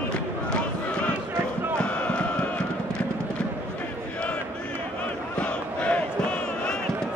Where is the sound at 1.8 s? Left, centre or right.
Left.